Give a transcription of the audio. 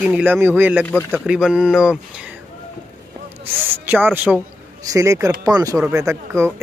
की नीलामी हुई लगभग तकरीबन 400 से लेकर 500 रुपये तक।